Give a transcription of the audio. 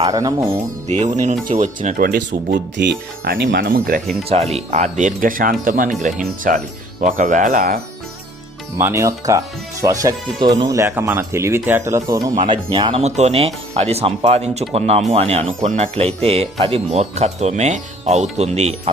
కారణము దేవుని నుంచి వచ్చినటువంటి సుబుద్ధి అని మనము గ్రహించాలి. ఆ దీర్ఘశాంతం అని గ్రహించాలి. ఒకవేళ మన యొక్క స్వశక్తితోనూ లేక మన తెలివితేటలతోనూ మన జ్ఞానముతోనే అది సంపాదించుకున్నాము అని అనుకున్నట్లయితే అది మూర్ఖత్వమే అవుతుంది.